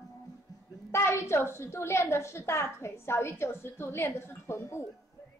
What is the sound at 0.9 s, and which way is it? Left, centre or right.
A woman's voice, left.